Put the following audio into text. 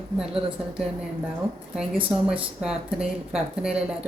നല്ല റിസൾട്ട് തന്നെ ഉണ്ടാവും. Thank you so much. പ്രാർത്ഥനയിൽ എല്ലാവരും.